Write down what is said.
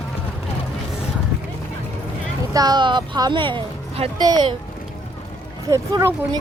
이따 밤에 갈 때 베풀어 보니까.